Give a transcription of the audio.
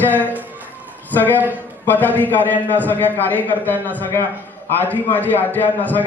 सगळ्या पदाधिकाऱ्यांना, सगळ्या कार्यकर्त्यांना, सगळ्या आजी माजी आज्यांना, सगळ्या.